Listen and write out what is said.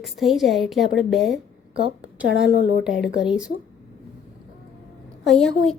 Mix થઈ જાય એટલે આપણે 2 કપ ચણાનો લોટ એડ કરીશું. અહીંયા હું એક